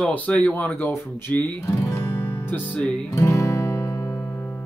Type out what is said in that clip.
So say you want to go from G to C.